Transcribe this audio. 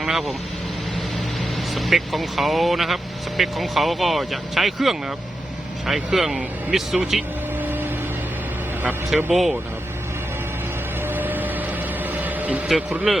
นะครับผม สเปคของเขานะครับ สเปคของเขาก็จะใช้เครื่องนะครับ ใช้เครื่องมิตซูบิชิ นะครับเทอร์โบนะครับ อินเตอร์คูลเลอ